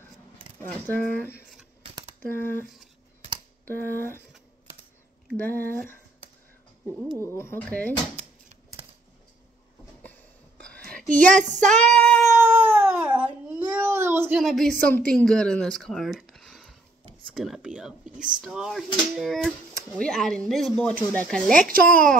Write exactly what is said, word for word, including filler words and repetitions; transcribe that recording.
Got that, that, that, that. Ooh, okay. Yes, sir! I knew there was gonna be something good in this card. It's gonna be a V-Star here. We're adding this boy to the collection.